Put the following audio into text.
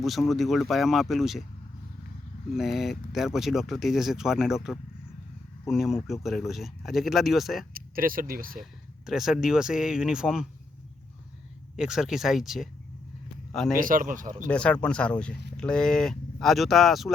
Bhusamriddhi gold પાયામાં આપેલું છે ને ત્યાર પછી ડૉક્ટર તેજસ 108 ને ડૉક્ટર પુણ્યમ ઉપયોગ કરેલો છે. આજે કેટલા દિવસ થયા? 63 દિવસ છે. 63 દિવસે યુનિફોર્મ એક સરખી સાઇઝ છે અને બેસાડ પણ સારો છે. બેસાડ પણ સારો છે. એટલે આ જોતાં શું?